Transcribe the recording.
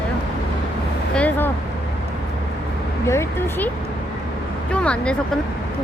그래서 12시 좀 안 돼서 끝.